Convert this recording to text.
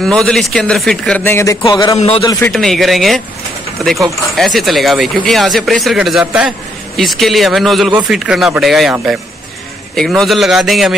Nozzle इसके अंदर fit कर देंगे। देखो अगर हम नोजल फिट नहीं करेंगे तो देखो ऐसे चलेगा भाई, क्योंकि यहाँ से प्रेशर घट जाता है। इसके लिए हमें नोजल को फिट करना पड़ेगा। यहाँ पे एक नोजल लगा देंगे हम।